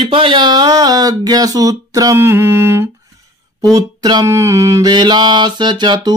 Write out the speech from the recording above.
यज्ञसूत्रं पुत्रं विलास।